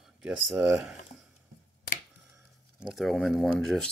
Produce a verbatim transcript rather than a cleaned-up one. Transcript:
Guess uh, we'll throw them in one just.